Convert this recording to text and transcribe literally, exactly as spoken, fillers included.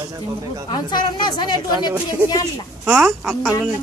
Antsara aminazy zany alohan'ny atory amin'ny alina. Ah, alohan'ny.